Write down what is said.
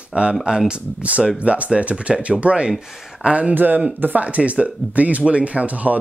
And so that's there to protect your brain. And the fact is that these will encounter hard